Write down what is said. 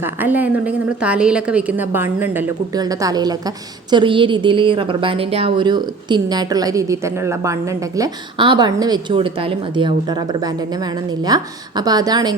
അല്ല എന്നുണ്ടെങ്കിൽ നമ്മൾ തലയിലൊക്കെ വെക്കുന്ന ബണ്ണുണ്ടല്ലോ, കുട്ടികളുടെ തലയിലൊക്കെ ചെറിയ രീതിയിൽ ഈ റബ്ബർ ബാൻഡിന്റെ ആ ഒരു തിന്നായിട്ടുള്ള രീതിയിൽ തന്നെയുള്ള ബണ്ണുണ്ടെങ്കിൽ ആ ബണ്ണ് വെച്ച് കൊടുത്താലും മതിയാവും കേട്ടോ. റബ്ബർ ബാൻഡ് തന്നെ വേണമെന്നില്ല. അപ്പോൾ അതാണെങ്കിൽ.